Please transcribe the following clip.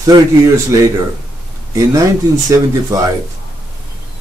30 years later, in 1975,